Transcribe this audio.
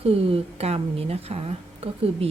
คือกำอย่างนี้นะคะ ก็คือบี